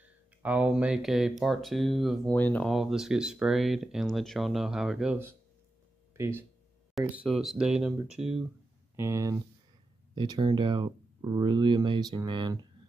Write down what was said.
I'll make a part 2 of when all of this gets sprayed and let y'all know how it goes. Peace. Alright, so it's day number 2 and they turned out really amazing, man.